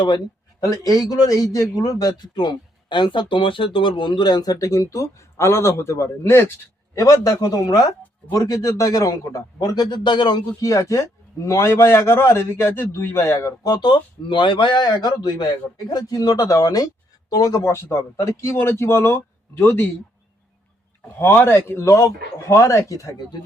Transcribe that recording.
পারি। তাহলে এইগুলোর এই যেগুলোর ব্যতিক্রম অ্যান্সার তোমার সাথে তোমার বন্ধুর অ্যান্সারটা কিন্তু আলাদা হতে পারে। নেক্সট, এবার দেখো তোমরা বর্গের দাগের অঙ্কটা। বর্গের দাগের অঙ্ক কি আছে? 9/11, আর এদিকে আছে 2/11। কত? 9/11, 2/11। এখানে চিহ্নটা দেওয়া নেই, তোমাকে বসাতে হবে। তাহলে কি বলেছি বলো? যদি হর একই, লব হর একই থাকে, যদি।